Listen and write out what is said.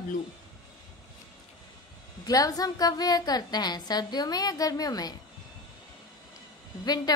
Blue. Gloves हम कब where करते हैं, सर्दियों में या गर्मियों में? विंटर।